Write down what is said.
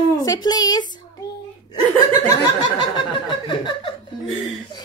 Say please.